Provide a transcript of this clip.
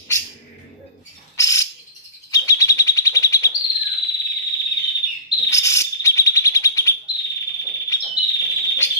(no speech)